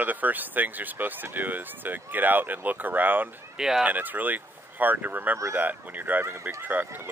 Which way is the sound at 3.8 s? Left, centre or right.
Right.